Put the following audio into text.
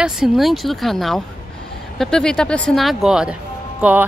É assinante do canal, vai aproveitar para assinar agora. Corre.